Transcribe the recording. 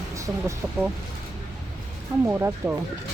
Gustong gusto ko. Ang mura to.